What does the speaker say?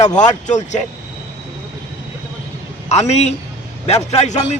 ভর চলছে। আমি ব্যবসায়ী সমিতি।